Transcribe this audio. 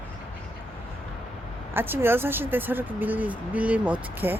아침 6시인데 저렇게 밀리면 어떡해?